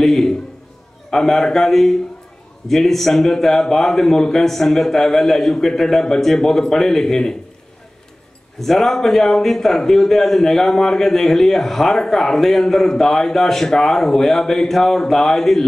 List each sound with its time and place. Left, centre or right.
0.0 s a sound: centre
1.1 s a man's voice: centre
8.5 s a man's voice: centre